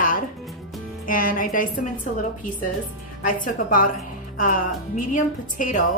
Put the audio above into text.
And I diced them into little pieces. I took about a medium potato.